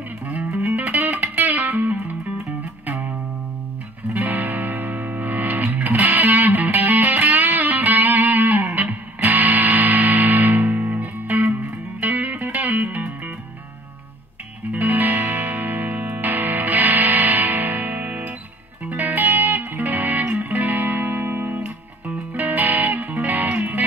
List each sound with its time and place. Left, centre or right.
0.5 s music: right
4.1 s music: right
14.7 s music: right